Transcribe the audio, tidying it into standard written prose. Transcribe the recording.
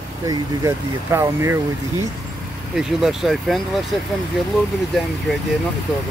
Okay, you do got the power mirror with the heat. Here's your left side fender. Left side fender's got a little bit of damage right there. Nothing to talk